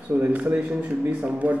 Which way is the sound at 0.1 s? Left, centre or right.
Right.